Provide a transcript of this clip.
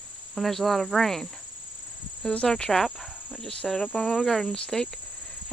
when there's a lot of rain. This is our trap. I just set it up on a little garden stake.